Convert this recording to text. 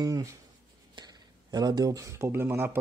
Ela deu problema na